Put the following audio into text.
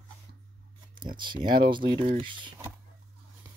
Got Seattle's leaders.